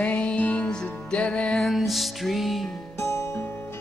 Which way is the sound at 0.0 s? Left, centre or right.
Left.